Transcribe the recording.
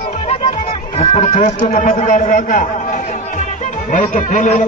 ఇప్పుడు చేస్తున్న పథకాలు కాక రైతు కూలీల.